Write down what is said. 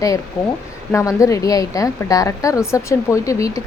இருக்கும். நான் வந்து ரெடி ஆகிட்டேன். இப்போ டேரெக்டாக ரிசப்ஷன் போயிட்டு வீட்டுக்கு.